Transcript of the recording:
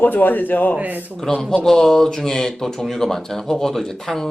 좋아하시죠? 네, 정말. 그럼 훠궈 중에 또 종류가 많잖아요. 훠궈도 이제 탕.